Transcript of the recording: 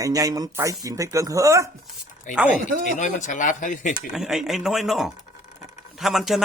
ไอ้ใหญ่มันไปกิ๋นไทเกิงเหอะ ไอ้น้อย เอ้า ไอ้น้อยมันฉลาดเฮ้ย ไอ้น้อยเนาะ ถ้ามันชน